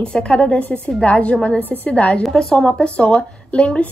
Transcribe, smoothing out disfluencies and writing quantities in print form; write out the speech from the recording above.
Cada necessidade é uma necessidade. Uma pessoa é uma pessoa. Lembre-se.